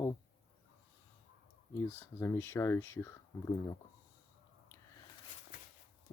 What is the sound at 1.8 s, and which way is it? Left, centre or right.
Speech, centre.